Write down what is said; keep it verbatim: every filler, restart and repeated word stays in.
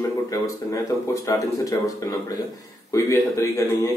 को ट्रेवर्स करना है तो हमको स्टार्टिंग से ट्रेवर्स करना पड़ेगा। कोई भी ऐसा तरीका नहीं है।